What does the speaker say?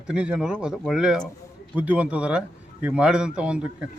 ಅಥಣಿ ಜನರು ಅದು ಒಳ್ಳೆಯ ಬುದ್ಧಿವಂತದಾರ. ಈಗ ಮಾಡಿದಂಥ ಒಂದು.